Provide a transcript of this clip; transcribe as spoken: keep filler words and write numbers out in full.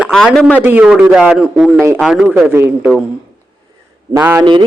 அனுமதியோடுதான் உன்னை அணுக வேண்டும். நான்.